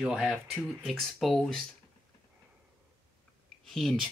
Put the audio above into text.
You'll have two exposed hinge